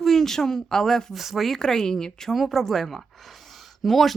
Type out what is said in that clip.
В іншому, але в своїй країні. В чому проблема? Можна.